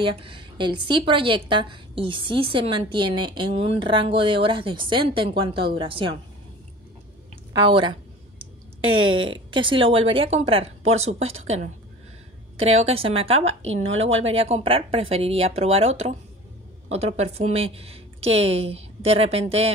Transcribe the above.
Él sí proyecta y sí se mantiene en un rango de horas decente en cuanto a duración. Ahora, que si lo volvería a comprar, por supuesto que no. Creo que se me acaba y no lo volvería a comprar. Preferiría probar otro perfume que de repente.